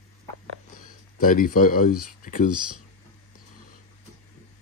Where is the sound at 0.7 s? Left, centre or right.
Left.